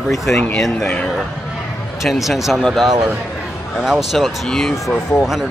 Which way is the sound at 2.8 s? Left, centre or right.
Right.